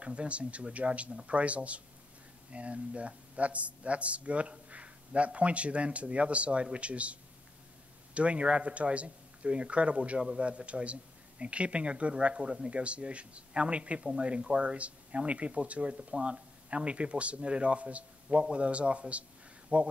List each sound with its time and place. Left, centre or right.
0.0 s a man's voice: right